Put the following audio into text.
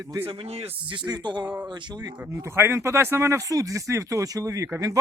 Ну це мені зі слів того чоловіка. Ну то хай він подасть на мене в суд зі слів того чоловіка. Він